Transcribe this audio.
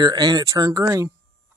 And it turned green.